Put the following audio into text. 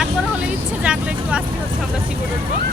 তারপরে হলে ইচ্ছে জাগলো একটু আজকে হচ্ছে আমরা সিবোট উঠবো।